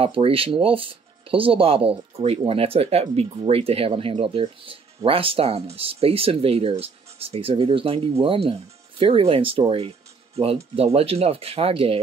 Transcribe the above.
Operation Wolf, Puzzle Bobble, great one. That would be great to have on hand out there. Rastan, Space Invaders, Space Invaders 91, Fairyland Story, The Legend of Kage.